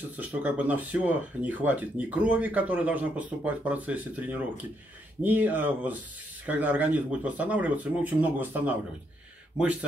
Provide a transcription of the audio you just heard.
Что как бы на все не хватит ни крови, которая должна поступать в процессе тренировки, ни когда организм будет восстанавливаться, ему очень много восстанавливать. Мышцы.